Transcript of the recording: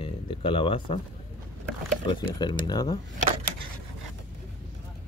De calabaza recién germinada.